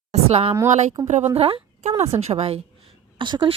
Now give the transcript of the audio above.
আসসালামু আলাইকুম প্রিয় বন্ধুরা, কেমন আছেন সবাই? আশা করি।